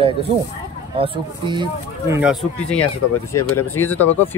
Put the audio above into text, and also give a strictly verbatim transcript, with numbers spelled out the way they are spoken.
आएको छु। सुक्ती सुक्ती चाहिँ यहाँ छ तपाईँको चाहिँ एभाइलेबल छ। यो चाहिँ तपाईँको।